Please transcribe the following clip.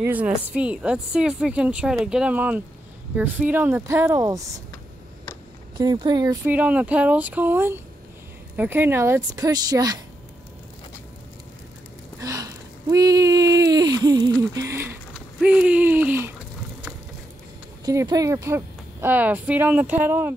Using his feet. Let's see if we can try to get him on your feet on the pedals. Can you put your feet on the pedals, Colin? Okay, now let's push ya. Wee! Wee! Can you put your feet on the pedal?